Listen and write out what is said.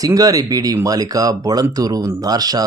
ಸಿಂಗಾರಿ ಬೀಡಿ ಮಾಲೀಕ ಬೊಳಂತೂರು ನಾರ್ಷಾ.